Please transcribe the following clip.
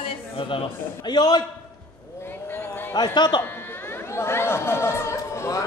ありがとうございます。はい、よーい。はい、スタート。